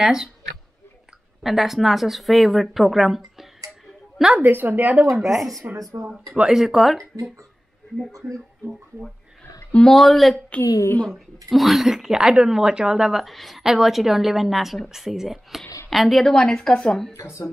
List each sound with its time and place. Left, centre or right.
0.0 s speech: centre
1.4 s speech: centre
4.4 s a woman's voice: right
5.1 s speech: centre
5.9 s speech: right
6.3 s speech: centre
6.6 s speech: centre
9.4 s a sound: left
9.8 s speech: centre
10.5 s a woman's voice: left
11.1 s a woman's voice: centre
17.1 s speech: left